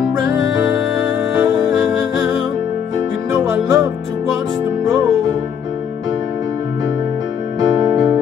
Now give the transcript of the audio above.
Round. You know I love to watch them roll.